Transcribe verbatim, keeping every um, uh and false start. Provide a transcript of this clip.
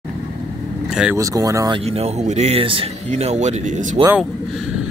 Hey, what's going on? You know who it is. You know what it is. Well,